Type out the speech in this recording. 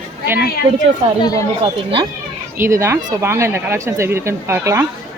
எனக்கு பிடிச்ச சாரீஸ் வந்து பார்த்திங்கன்னா இதுதான். ஸோ வாங்க, இந்த கலெக்ஷன்ஸ் எப்படி இருக்குன்னு பார்க்கலாம்.